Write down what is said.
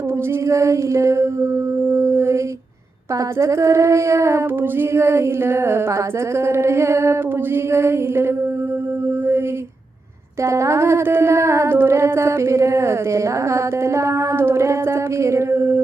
पूजी गईल. पाच करय पूजी गईल, पाच करय पूजी गईल. त्याला घातला दोऱ्याचा फेर, त्याला घातला दोऱ्याचा फेर.